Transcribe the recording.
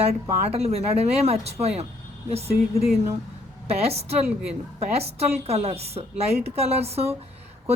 ఇలాంటి పాటలు వినడమే మర్చిపోయాం. Sea green, pastel green, pastel colours, light colours.